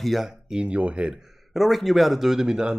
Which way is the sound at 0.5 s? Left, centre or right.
Right.